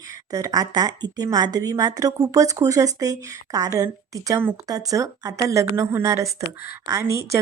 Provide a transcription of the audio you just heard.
तर आता इथे माधवी मात्र खूपच खुश असते, कारण तिच्या मुक्ताचं आता लग्न होणार असतं आणि.